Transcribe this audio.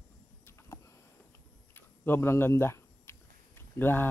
Sobrang ganda. Grabe.